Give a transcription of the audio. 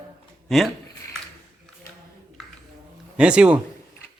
હે હે શિવ?